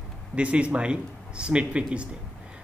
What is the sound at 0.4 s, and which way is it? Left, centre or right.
Speech, right.